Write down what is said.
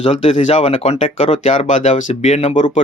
જલ્દીથી જાઓ અને કોન્ટેક્ટ કરો. ત્યારબાદ આવે છે 2 નંબર ઉપર.